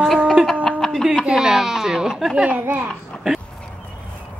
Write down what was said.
You can have two. Yeah, that.